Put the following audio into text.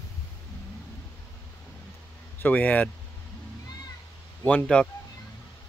So we had one duck.